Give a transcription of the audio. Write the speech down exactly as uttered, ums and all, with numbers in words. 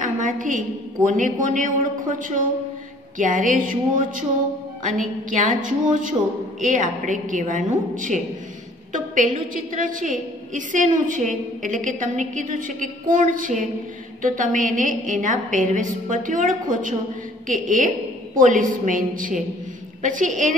આમાંથી કોને કોને ઓળખો છો, ક્યારે જુઓ છો અને ક્યાં જુઓ છો એ આપણે કહેવાનું છે. તો પહેલું ચિત્ર છે એ શેનું છે? એટલે કે તમને કીધું છે કે કોણ છે, તો તમે એને એના પહેરવેશ પરથી ઓળખો છો કે એ પોલીસમેન છે. પછી એને.